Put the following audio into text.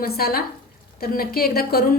मसाला. तर नक्की एकदा करून.